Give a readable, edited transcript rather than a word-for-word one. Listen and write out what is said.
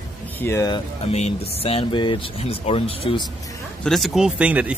Here, I mean, the sandwich and this orange juice. So that's the cool thing that if